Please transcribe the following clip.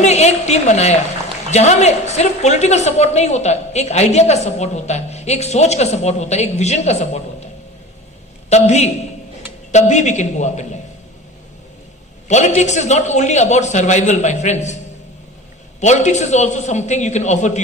हमने एक टीम बनाया जहां में सिर्फ पॉलिटिकल सपोर्ट नहीं होता, एक आइडिया का सपोर्ट होता है, एक सोच का सपोर्ट होता है, एक विजन का सपोर्ट होता है। तब भी we can go up in life. Politics is not only about survival, my friends. Politics is also something you can offer to